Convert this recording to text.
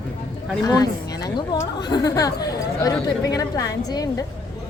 അങ്ങനെ അങ്ങ് പോണം. ഒരു ട്രിപ്പ് ഇങ്ങനെ പ്ലാൻ ചെയ്യുന്നുണ്ട്.